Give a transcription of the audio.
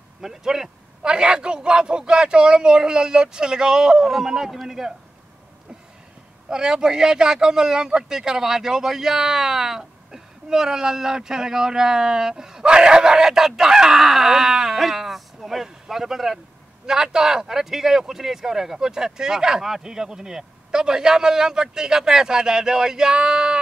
मैंने छोड़। अरे गुग्गा फुग्गा छोड़, मोर लल्लो छिल गो। अरे मना कि मैंने क्या। अरे भैया जाको मल्लम पट्टी करवा दो भैया, मोरा लल्लो छिल गो रे। अरे मेरे दादा। वो मैं पागल बन रहा है। ना तो। अरे ठीक है, ये कुछ नहीं है इसका रहेगा। कुछ है, ठीक है। हाँ ठीक है, कुछ नहीं है। तो भैया मल्लम पट्टी का पैसा दे दे भैया।